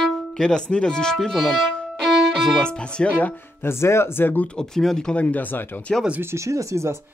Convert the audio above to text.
Okay, das nicht, dass sie spielt, sondern sowas passiert, ja. Das ist sehr, sehr gut optimiert die Kontakt mit der Saite. Und hier, was wichtig ist, das ist das.